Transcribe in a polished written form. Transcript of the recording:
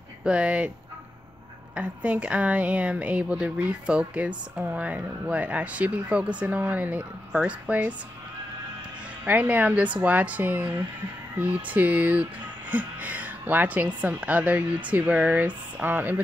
But I think I am able to refocus on what I should be focusing on in the first place. Right now, I'm just watching YouTube, watching some other YouTubers. In